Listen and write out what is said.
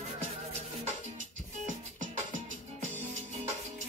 (no speech)